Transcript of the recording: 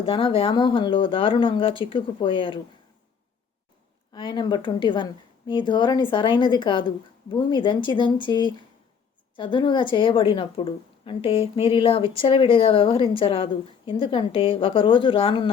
ధన వ్యామోహంలో దారుణంగా చిక్కుకుపోయారు. ఆయ నెంబర్ 21. మీ ధోరణి సరైనది కాదు. భూమి దంచి దంచి చదునుగా చేయబడినప్పుడు. అంటే మీరిలా విచ్చలవిడిగా వ్యవహరించరాదు. ఎందుకంటే ఒకరోజు రానున్నది.